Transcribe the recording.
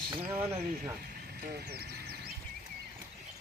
నేనేమన్నా తీసిన.